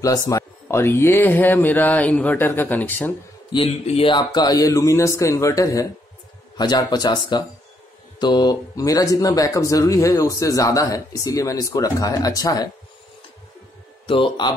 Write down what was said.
Plus minus. और ये है मेरा इन्वर्टर का कनेक्शन। ये आपका ये लुमिनस का इन्वर्टर है 1050 का। तो मेरा जितना बैकअप जरूरी है उससे ज्यादा है, इसीलिए मैंने इसको रखा है, अच्छा है। तो आप।